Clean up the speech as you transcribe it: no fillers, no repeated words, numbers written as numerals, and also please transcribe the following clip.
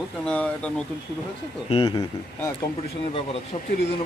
কেন এটা নতুন শুরু হয়েছে তো। হুম হুম হুম হ্যাঁ, কম্পিটিশনের ব্যাপার আছে, সবচেয়ে রিজনেবল।